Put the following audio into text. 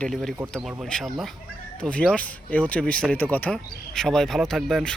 Delivery করতে পারবো ইনশাআল্লাহ। তো ভিউয়ার্স, এ হচ্ছে বিস্তারিত কথা। সবাই ভালো থাকবেন।